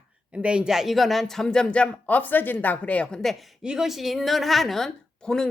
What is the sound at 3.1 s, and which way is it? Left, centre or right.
Speech, centre.